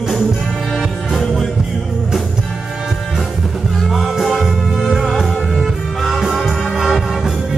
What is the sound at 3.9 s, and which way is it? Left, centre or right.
Music, centre.